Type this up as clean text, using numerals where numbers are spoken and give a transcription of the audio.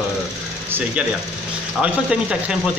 C'est galère. Alors une fois que tu as mis ta crème.